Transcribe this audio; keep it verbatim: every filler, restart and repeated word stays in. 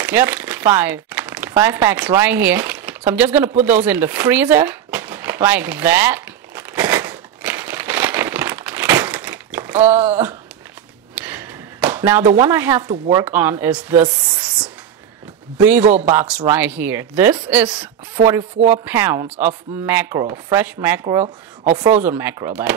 Yep, five. Five packs right here. So I'm just gonna put those in the freezer like that. Uh, now the one I have to work on is this big old box right here. This is forty-four pounds of mackerel, fresh mackerel or frozen mackerel, by the way.